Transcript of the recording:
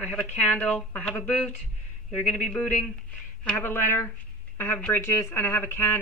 I have a candle. I have a boot. You're going to be booting. I have a letter. I have bridges, and I have a cannon.